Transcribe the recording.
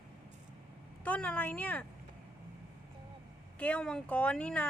ต้นอะไรเนี่ย แก้วมังกรนี่นา